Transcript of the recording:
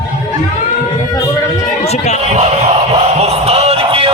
Mukhtar.